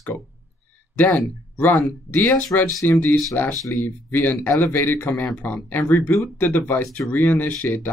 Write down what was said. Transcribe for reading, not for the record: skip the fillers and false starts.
Scope. Then, run dsregcmd/leave via an elevated command prompt and reboot the device to reinitiate the